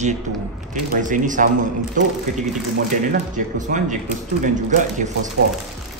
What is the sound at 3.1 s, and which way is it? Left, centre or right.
Speech, right.